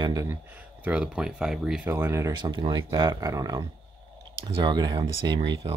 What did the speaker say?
And throw the 0.5 refill in it or something like that. I don't know. They're all going to have the same refill.